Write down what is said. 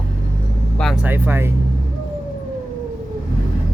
วางสายไฟ